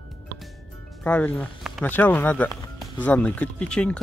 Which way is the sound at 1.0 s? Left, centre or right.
Centre.